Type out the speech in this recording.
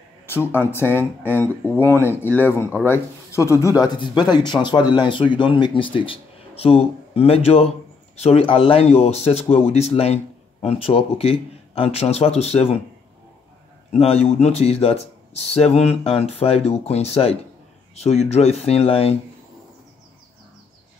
2 and 10, and 1 and 11. All right, so to do that, it is better you transfer the line so you don't make mistakes. So align your set square with this line on top, okay, and transfer to 7. Now you would notice that 7 and 5, they will coincide. So you draw a thin line.